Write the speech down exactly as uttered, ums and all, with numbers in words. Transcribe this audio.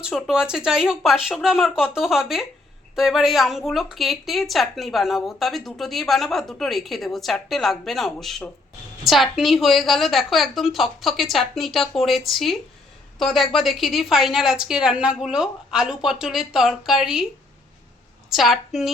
ছোট আছে, যাই হোক পাঁচশো গ্রাম আর কত হবে। তো এবার এই আমগুলো কেটে চাটনি বানাবো, তবে দুটো দিয়ে বানাবো আর দুটো রেখে দেবো, চারটে লাগবে না অবশ্য। চাটনি হয়ে গেল, দেখো একদম থকথকে চাটনিটা করেছি। তোমাদের একবার দেখিয়ে দিই ফাইনাল আজকে রান্নাগুলো। আলু পটলের তরকারি, চাটনি।